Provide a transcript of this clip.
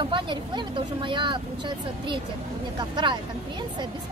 Компания Oriflame — это уже моя, получается, третья, нет, да, вторая конференция.